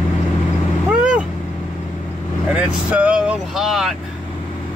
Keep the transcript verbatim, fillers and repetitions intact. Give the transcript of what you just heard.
Woo! And it's so hot.